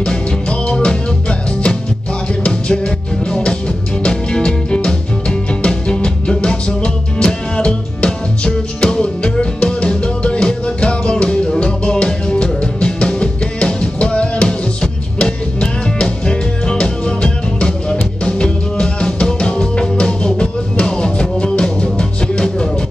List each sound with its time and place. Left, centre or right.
0.0 s music: centre
3.3 s music: centre